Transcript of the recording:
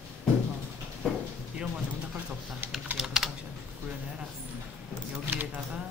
이런 건 용납할 수 없다. 이렇게 arrow function 구현을 해라. 여기에다가.